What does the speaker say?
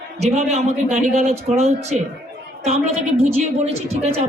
যেভাবে আমাকে গালিগালাজ করা হচ্ছে, তা আমরা তাকে বুঝিয়ে বলেছি ঠিক আছে।